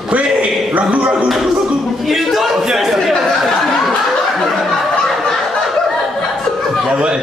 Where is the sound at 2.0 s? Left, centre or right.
Centre.